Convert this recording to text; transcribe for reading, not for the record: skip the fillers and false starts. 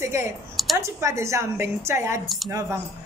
C'est que quand tu pars déjà en Mbeng, tu as 19 ans.